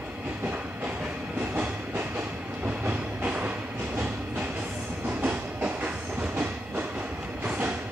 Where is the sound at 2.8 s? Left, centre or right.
Right.